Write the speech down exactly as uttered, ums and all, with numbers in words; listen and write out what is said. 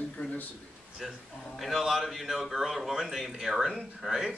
Synchronicity. Just, I know a lot of you know a girl or woman named Erin, right?